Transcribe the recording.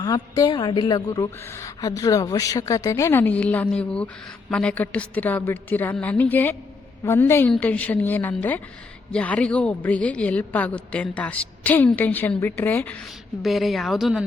ಮಾತೇ ಆಡಿಲ್ಲ ಗುರು. ಅದ್ರದ್ದು ಅವಶ್ಯಕತೆಯೇ ನನಗಿಲ್ಲ. ನೀವು ಮನೆ ಕಟ್ಟಿಸ್ತೀರಾ ಬಿಡ್ತೀರಾ, ನನಗೆ ಒಂದೇ ಇಂಟೆನ್ಷನ್ ಏನಂದರೆ ಯಾರಿಗೋ ಒಬ್ಬರಿಗೆ ಎಲ್ಪ್ ಆಗುತ್ತೆ ಅಂತ ಅಷ್ಟೇ ಇಂಟೆನ್ಷನ್ ಬಿಟ್ಟರೆ ಬೇರೆ ಯಾವುದೂ ನನ್ನ.